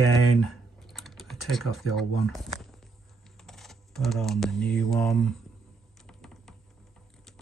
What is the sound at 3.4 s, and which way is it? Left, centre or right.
Speech, centre.